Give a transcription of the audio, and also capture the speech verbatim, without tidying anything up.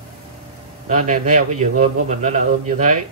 Đó, anh em thấy không, cái vườn ươm của mình đó là ươm như thế.